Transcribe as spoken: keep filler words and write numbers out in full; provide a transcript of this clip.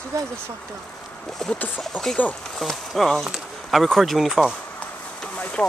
You guys are fucked up. What the fuck? Okay, go. Go. Oh, I record you when you fall. I might fall.